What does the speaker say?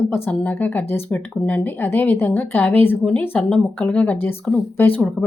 సన్నగా కట్ చేసి పెట్టుకున్నాండి. అదేవిధంగా క్యాబేజ్ కొని సన్న ముక్కలుగా కట్ చేసుకుని ఉప్పేసి.